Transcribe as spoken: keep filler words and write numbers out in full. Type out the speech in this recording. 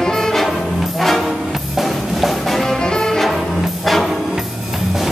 (no speech)